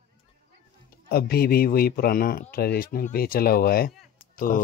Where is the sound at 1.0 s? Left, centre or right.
Left.